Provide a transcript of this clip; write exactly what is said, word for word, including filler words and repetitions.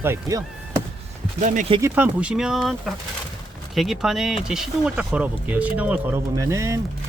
있고요. 그 다음에 계기판 보시면 딱 계기판에 이제 시동을 딱 걸어 볼게요. 시동을 걸어 보면은.